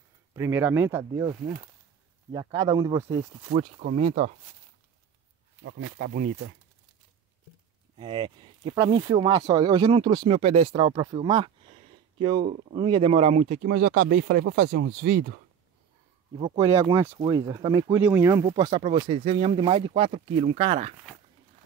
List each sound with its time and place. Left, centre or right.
0.3 s speech: centre
2.3 s speech: centre
5.6 s speech: right
8.0 s speech: right
13.6 s speech: right
16.3 s speech: centre
17.9 s speech: centre; by 20.9 s right